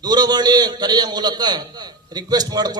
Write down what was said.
ದೂರವಾಣಿ ಕರೆಯ ಮೂಲಕ ರಿಕ್ವೆಸ್ಟ್.